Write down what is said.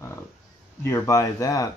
Nearby that,